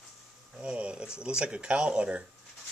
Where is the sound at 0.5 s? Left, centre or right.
Right.